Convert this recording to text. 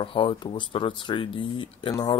حائط وبوسترات 3D. النهارده.